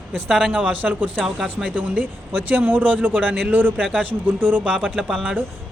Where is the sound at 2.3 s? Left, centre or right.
Right.